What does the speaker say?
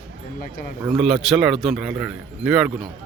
2 లక్షలు. 2 లక్షలు అడుగుతుండ్రు ఆల్రెడీ. నువ్వే అడుగున్నావు?